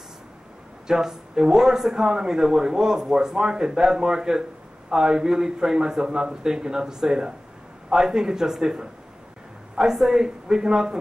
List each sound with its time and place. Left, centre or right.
0.8 s speech: centre
9.9 s speech: centre